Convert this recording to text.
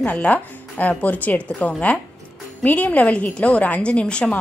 நல்லா பொரித்து எடுத்துக்கோங்க. மீடியம் லெவல் ஹீட்டில் ஒரு 5 நிமிஷம்.